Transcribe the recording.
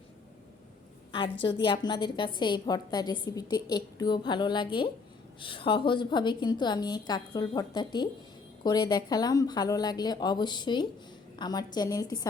আর যদি আপনাদের কাছে এই ভর্তার রেসিপিটি একটুও ভালো লাগে, সহজভাবে কিন্তু আমি এই কাঁকরোল ভর্তাটি করে দেখালাম। ভালো লাগলে অবশ্যই আমার চ্যানেলটি।